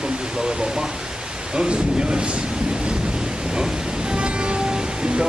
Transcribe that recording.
Como diz lá o Elomar, anos e antes. Então,